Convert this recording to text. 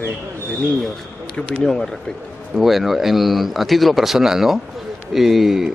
De niños. ¿Qué opinión al respecto? Bueno, a título personal, ¿no?